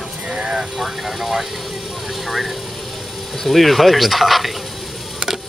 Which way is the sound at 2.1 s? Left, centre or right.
Centre.